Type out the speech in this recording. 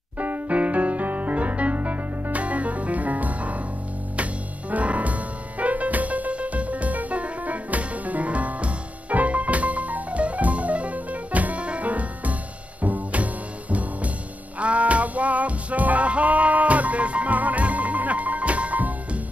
I walked so hard this morning.